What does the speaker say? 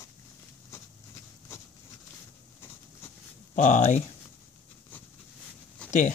Pi D.